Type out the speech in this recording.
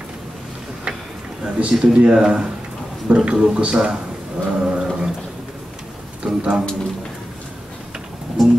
Nah, di situ dia berkeluh kesah tentang.